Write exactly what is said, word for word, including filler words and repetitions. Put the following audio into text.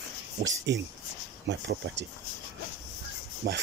within my property. My.